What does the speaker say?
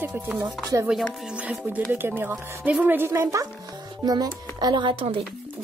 À côté de moi. Je la voyais en plus, vous la voyez la caméra. Mais vous me le dites même pas? Non mais, alors attendez.